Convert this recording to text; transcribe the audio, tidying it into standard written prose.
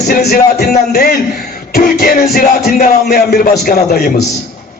Ziraatinden değil, Türkiye'nin ziraatinden anlayan bir başkan adayımız.